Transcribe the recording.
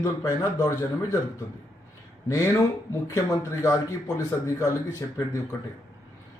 హిందువుల పైన దౌర్జన్యమే జరుగుతుంది. నేను ముఖ్యమంత్రి గారికి, పోలీస్ అధికారులకి చెప్పేది ఒకటే.